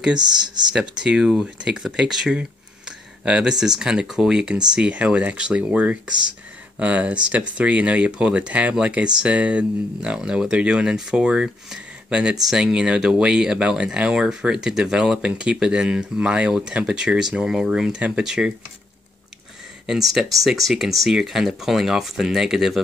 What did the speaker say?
Step 2, take the picture. This is kind of cool, you can see how it actually works. Step 3, you know, you pull the tab like I said. I don't know what they're doing in 4. Then it's saying, you know, to wait about an hour for it to develop and keep it in mild temperatures, normal room temperature. In step 6, you can see you're kind of pulling off the negative of